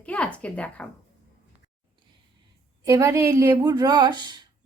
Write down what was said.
আজকে দেখাবো। এবারে এই লেবুর রস।